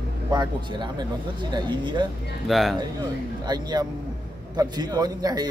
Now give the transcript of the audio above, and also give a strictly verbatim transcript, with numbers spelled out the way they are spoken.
Qua cuộc triển lãm này nó rất là ý nghĩa. Vâng. Đấy, anh em thậm chí có những ngày.